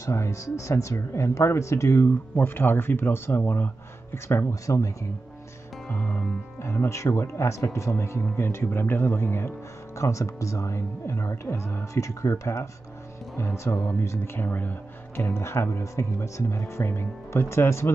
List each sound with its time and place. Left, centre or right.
0.0 s speech: left
4.6 s speech: left
5.9 s music: left
6.6 s speech: left